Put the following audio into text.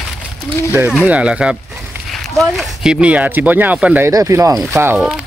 ได้เมือแล้วครับ คลิปนี้อาจสิบ่ยาวปานใดเด้อพี่น้อง ฟ้าว